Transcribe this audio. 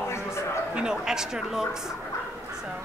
You know, extra looks. So.